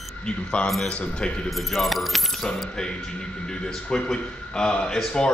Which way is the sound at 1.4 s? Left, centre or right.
Centre.